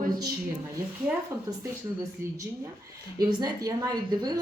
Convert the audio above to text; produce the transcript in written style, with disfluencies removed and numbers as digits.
Молодчина, яке фантастичне дослідження. І ви знаєте, я навіть дивилася.